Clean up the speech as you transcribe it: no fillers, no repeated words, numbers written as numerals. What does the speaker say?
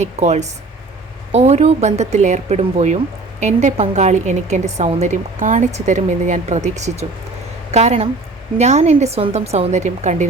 Nichols. ഓരോ ബന്ധത്തിലേർപ്പെടുമ്പോഴും എന്റെ പങ്കാളി എനിക്കെന്റെ സൗന്ദര്യം കാണിച്ചു തരുമെന്ന് ഞാൻ പ്രതീക്ഷിച്ചു. കാരണം ഞാൻ എന്റെ സ്വന്തം സൗന്ദര്യം കണ്ടിരുന്നില്ല.